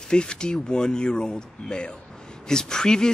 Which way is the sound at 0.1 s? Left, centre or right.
Left.